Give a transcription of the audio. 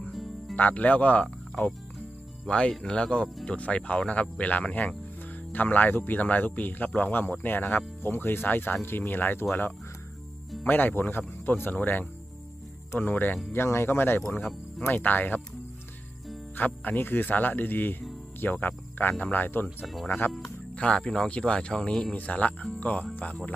ตัดแล้วก็เอา ไว้แล้วก็จุดไฟเผานะครับเวลามันแห้ง ทำลายทุกปีทำลายทุกปีรับรองว่าหมดแน่นะครับผมเคยใช้สารเคมีหลายตัวแล้ว ไม่ได้ผลครับต้นสโนแดง ต้นโนแดงยังไงก็ไม่ได้ผลครับไม่ตายครับ ครับอันนี้คือสาระดีๆเกี่ยวกับการทำลายต้นสโนนะครับถ้าพี่น้องคิดว่าช่องนี้มีสาระก็ฝากกดไลค์